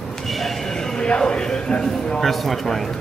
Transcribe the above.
That's the reality of it. That's what we all There's too much money.